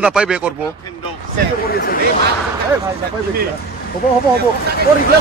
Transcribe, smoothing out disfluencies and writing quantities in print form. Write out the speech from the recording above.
নাপাই বে কৰব। হ'ব, হ'ব, হ'ব। তোৰ এইগিলা।